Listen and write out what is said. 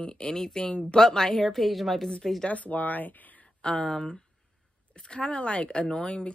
Anything but my hair page and my business page. That's why it's kind of like annoying.